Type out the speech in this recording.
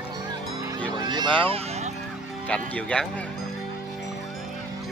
Diều bằng giấy báo, cạnh diều gắn.